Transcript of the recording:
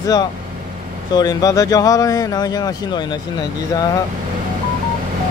是哦，左邻8的9号的，然后现在新罗的新来机场。